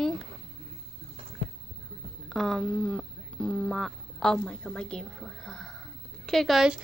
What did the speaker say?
Oh my god, my game froze. Okay, guys.